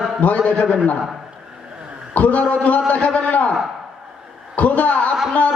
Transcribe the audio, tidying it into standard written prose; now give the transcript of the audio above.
ভয় দেখাবেন না, ক্ষুধার অজুহাত দেখাবেন না। ক্ষুধা আপনার।